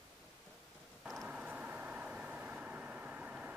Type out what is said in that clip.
(no speech)